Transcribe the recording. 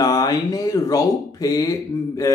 Kleine Raupe.